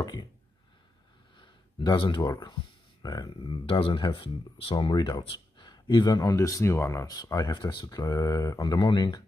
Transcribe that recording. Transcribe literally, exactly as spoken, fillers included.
Doesn't work and doesn't have some readouts. Even on this new one I have tested uh, on the morning.